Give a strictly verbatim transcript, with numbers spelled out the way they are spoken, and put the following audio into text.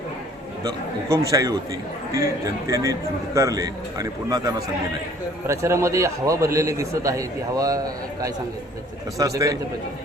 The हुकुमशाही होती, ती जनतेने झुडकारले आणि पुन्हा त्यांना संधी नाही. प्रचारामध्ये हवा भरलेली दिसत आहे, ती हवा काय सांगेल? कसं असतंय? विरोधकांच्या प्रचार.